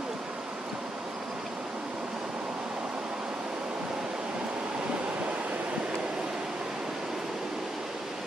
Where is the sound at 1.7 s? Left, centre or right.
Right.